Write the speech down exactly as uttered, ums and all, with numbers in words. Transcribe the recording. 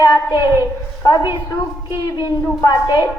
आते हैं, कभी सुख की बिंदु पाते।